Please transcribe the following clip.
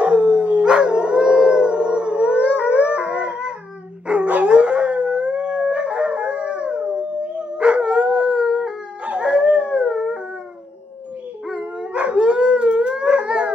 (no speech)